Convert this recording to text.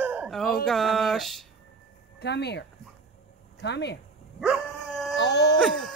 Oh, gosh. Come here. Come here. Oh.